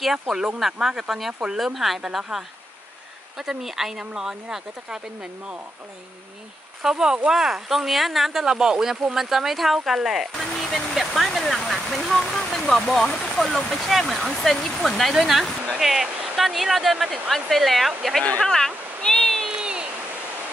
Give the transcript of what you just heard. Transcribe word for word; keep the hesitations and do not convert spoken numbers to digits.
กี้ฝนลงหนักมากแต่ตอนนี้ฝนเริ่มหายไปแล้วค่ะ ก็จะมีไอน้ำร้อนนี่แหละก็จะกลายเป็นเหมือนหมอกอะไรอย่างนี้ เขาบอกว่าตรงนี้น้ำแต่ละบ่ออุณหภูมิมันจะไม่เท่ากันแหละ มันมีเป็นแบบบ้านเป็นหลังๆ เป็นห้องห้องเป็นบ่อๆให้ทุกคนลงไปแช่เหมือนออนเซ็นญี่ปุ่นได้ด้วยนะ โอเค ตอนนี้เราเดินมาถึงออนเซ็นแล้ว เดี๋ยวให้ดูข้างหลัง นี่